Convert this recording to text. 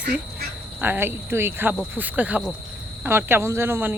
আর একটু খাবো, ফুচকা খাবো। আমার কেমন যেন মানে।